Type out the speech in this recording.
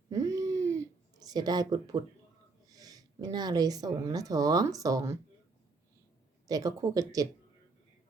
เสียดายปุดๆ ไม่น่าเลยสองนะท้องสอง แต่ก็คู่กับเจ็ด